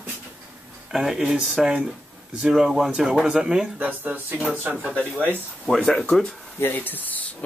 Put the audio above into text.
And it is saying 010. What does that mean? That's the signal strength for the device. What, is that good? Yeah, it is.